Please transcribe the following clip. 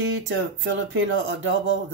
Key to Filipino adobo,